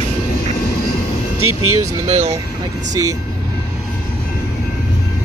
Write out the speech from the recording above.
DPU's in the middle, I can see.